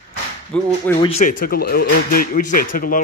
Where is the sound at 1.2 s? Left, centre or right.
Left.